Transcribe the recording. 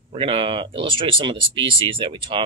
We're going to illustrate some of the species that we talked.